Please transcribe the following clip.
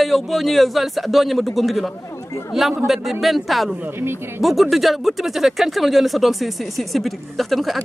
Yow boo ñëwee Joal sax doo ñeme dugg Nguidjilone, lampe mbedd yi benn taalul. Bu guddi jot, bu timis jotee, kenn xamul yónni sa doom si bitik ndax dañ koy.